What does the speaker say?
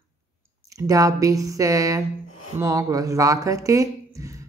Da bi se moglo žvakati.